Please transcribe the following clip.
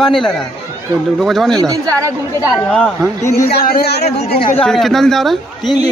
नहीं लगा। डुमरजवा नहीं लगा। 3 दिन से आ रहा है, घूम के जा रहे हैं। हाँ, 3 दिन से आ रहे हैं, घूम के जा रहे हैं। कितना दिन से आ रहा है? 3 दिन।